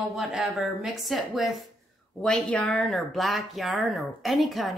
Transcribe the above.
Whatever. Mix it with white yarn or black yarn or any kind of